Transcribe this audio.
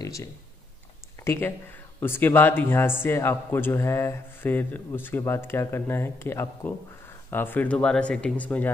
लीजिए, ठीक है। उसके बाद यहाँ से आपको जो है फिर उसके बाद क्या करना है कि आपको फिर दोबारा सेटिंग्स में जाना।